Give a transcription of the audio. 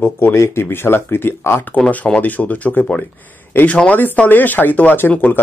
কোণে একটি বিশালাকৃতি আটকোনা সমাধিসৌধ চোখে পড়ে। এই সমাধিস্থলে শায়িত আছেন কলকাতা।